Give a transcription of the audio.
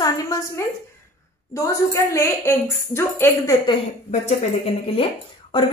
Animals means those who can lay eggs, जो egg देते हैं बच्चे पैदा करने के लिए। और।